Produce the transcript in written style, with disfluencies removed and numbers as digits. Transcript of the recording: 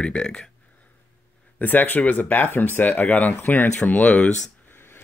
Pretty big. This actually was a bathroom set I got on clearance from Lowe's.